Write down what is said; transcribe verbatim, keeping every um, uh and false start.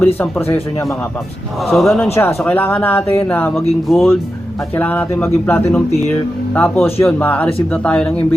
Bilis ang proseso niya, mga paps. So ganun siya. So kailangan natin na maging gold at kailangan natin maging platinum tier. Tapos yun, makaka-receive na tayo ng.